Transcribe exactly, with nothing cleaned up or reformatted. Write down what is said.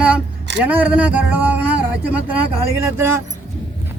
Janardhana கருடவாகன ராஜமத்தன காளிகநத்தன.